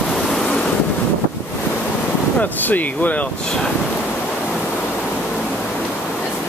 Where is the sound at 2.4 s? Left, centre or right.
Left.